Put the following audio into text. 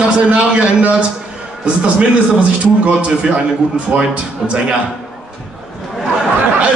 Habe seinen Namen geändert. Das ist das Mindeste, was ich tun konnte für einen guten Freund und Sänger.